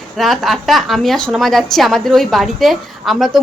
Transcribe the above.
রাত 8টা, আমি আর সোনামা যাচ্ছি আমাদের ওই বাড়িতে। আমরা তো।